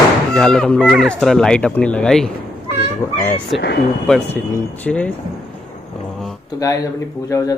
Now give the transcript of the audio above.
झालर हम लोगों ने इस तरह लाइट अपनी लगाई, ये देखो ऐसे ऊपर से नीचे। तो गाइस अपनी पूजा वूजा।